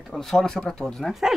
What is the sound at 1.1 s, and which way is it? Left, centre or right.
Speech, centre.